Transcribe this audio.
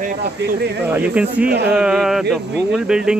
You can see the whole building.